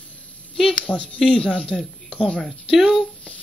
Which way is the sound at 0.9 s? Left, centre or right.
Left.